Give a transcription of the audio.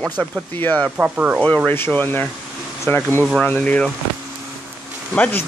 Once I put the proper oil ratio in there, so then I can move around the needle. I might just